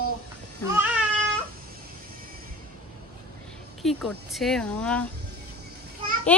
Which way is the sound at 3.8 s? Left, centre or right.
Centre.